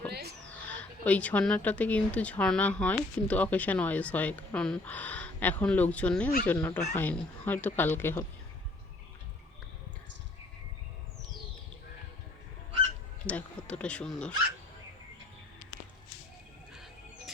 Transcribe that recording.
ওই ঝর্ণাটাতে কিন্তু ঝর্ণা হয়, কিন্তু অকেশন ওয়াইজ হয়, কারণ এখন লোকজন নেই, ওই জন্যটা হয়নি, হয়তো কালকে হবে। দেখো কতটা সুন্দর।